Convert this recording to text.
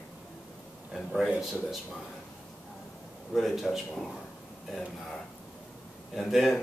And Brad said, that's mine. Really touched my heart. And then